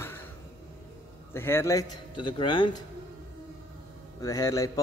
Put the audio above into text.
The headlight to the ground with the headlight.